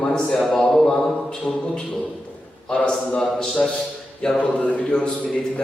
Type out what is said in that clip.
Manisa'ya bağlı olan Turgutlu arasında arkadaşlar yapıldığını biliyoruz. Milli Eğitim.